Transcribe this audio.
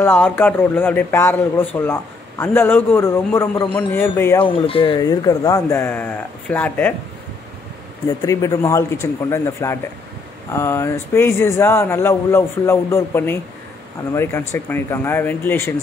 ஆர்காட் ரோட்லேருந்து அப்படியே பேரல் கூட சொல்லலாம். அந்த அளவுக்கு ஒரு ரொம்ப ரொம்ப ரொம்ப நியர்பையாக உங்களுக்கு இருக்கிறது தான் அந்த ஃப்ளாட்டு. இந்த 3 bedroom hall kitchen கொண்ட இந்த ஃப்ளாட்டு ஸ்பேசஸாக நல்லா உள்ள ஃபுல்லாக வுட் ஒர்க் பண்ணி அந்த மாதிரி கன்ஸ்ட்ரக்ட் பண்ணியிருக்காங்க. வென்டிலேஷன்ஸ்.